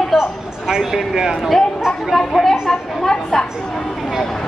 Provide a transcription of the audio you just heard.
回線で連絡が取れなくなった。